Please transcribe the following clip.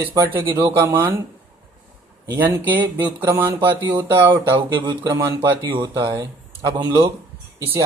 स्पष्ट है कि रो का मान एन के व्युत्क्रमानुपाती होता है और टाउ के व्युत्क्रमानुपाती होता है। अब हम लोग इसे